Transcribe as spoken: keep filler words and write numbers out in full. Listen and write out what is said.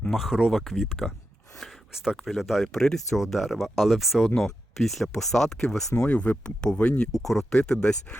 Махрова квітка. Ось так виглядає приріст цього дерева, але все одно після посадки весною ви повинні укоротити десь.